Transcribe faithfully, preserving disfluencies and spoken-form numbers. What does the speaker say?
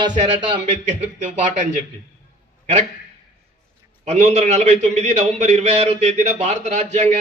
రాశారట అంబేద్కర్తో పాటు అని చెప్పి. కరెక్ట్. పంతొమ్మిది వందల నలభై తొమ్మిది నవంబర్ ఇరవై ఆరో తేదీన భారత రాజ్యాంగ.